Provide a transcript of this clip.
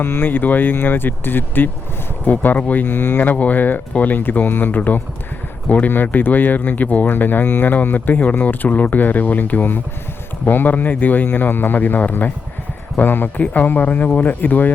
അന്ന് ഇതുവഴി ഇങ്ങനെ ചുറ്റി ചുറ്റി പൂപ്പാറ പോയി ഇങ്ങനെ പോയ പോലെ എനിക്ക് തോന്നുന്നുണ്ട് കേട്ടോ. ബോഡിമേട്ട് ഇതുവഴിയായിരുന്നു എനിക്ക് പോകണ്ടേ. ഞാൻ ഇങ്ങനെ വന്നിട്ട് ഇവിടുന്ന് കുറച്ച് ഉള്ളോട്ട് കയറിയ പോലെ എനിക്ക് തോന്നുന്നു. അപ്പോൾ അവൻ പറഞ്ഞ ഇതുവഴി ഇങ്ങനെ വന്നാൽ മതി എന്നാണ് പറഞ്ഞത്. അപ്പോൾ നമുക്ക് അവൻ പറഞ്ഞ പോലെ ഇതുവഴി.